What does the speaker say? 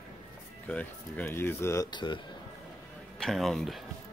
Okay, you're going to use that to pound.